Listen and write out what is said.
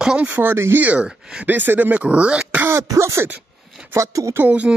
Come for the year. They say they make record profit for 2000.